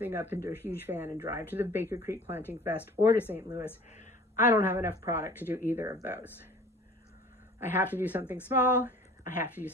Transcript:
Thing up into a huge fan and drive to the Baker Creek Planting Fest or to St. Louis. I don't have enough product to do either of those. I have to do something small. I have to do